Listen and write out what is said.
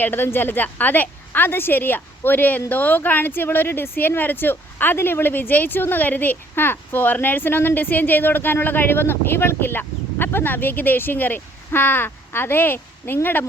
കേട്ടതും ജലജ, അതെ അത് ശരിയാ, ഒരു എന്തോ കാണിച്ച് ഇവളൊരു ഡിസൈൻ വരച്ചു, അതിലിവള് വിജയിച്ചു എന്ന് കരുതി ഫോറിനേഴ്സിനൊന്നും ഡിസൈൻ ചെയ്തു കൊടുക്കാനുള്ള കഴിവൊന്നും ഇവൾക്കില്ല. അപ്പം നവ്യയ്ക്ക് ദേഷ്യം കയറി. അതെ, നിങ്ങളുടെ